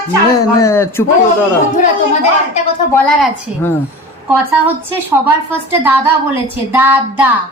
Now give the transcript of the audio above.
নে নে, চুপ করে দাঁড়া। বন্ধুরা, তোমাদের একটা কথা বলার আছে। হ্যাঁ। কথা হচ্ছে সবার ফার্স্টে দাদা বলেছে, দাদা।